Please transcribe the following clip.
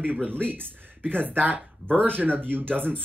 Be released because that version of you doesn't